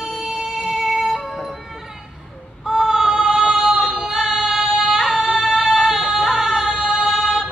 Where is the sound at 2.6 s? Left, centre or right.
Centre.